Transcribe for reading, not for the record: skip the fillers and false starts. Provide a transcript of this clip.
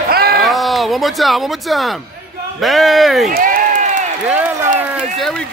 Oh, one more time, one more time. Bang. Yeah, lads, there we go.